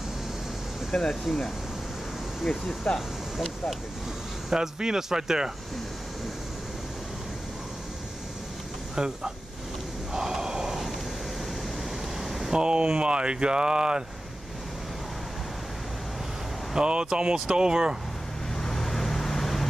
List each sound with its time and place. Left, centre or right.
1.2 s speech: centre
2.9 s speech: left
3.3 s speech: centre
4.5 s speech: right
8.9 s speech: right
10.1 s a sound: centre
10.7 s a sound: centre
12.2 s a sound: centre
12.5 s speech: right
16.7 s speech: right
18.6 s vehicle: centre